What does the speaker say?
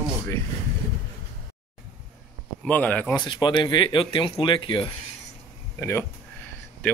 Vamos ver. Bom, galera, como vocês podem ver, eu tenho um cooler aqui, ó. Entendeu? Tem